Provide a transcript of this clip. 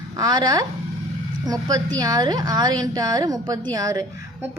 6 6 36, 6 into 6 36.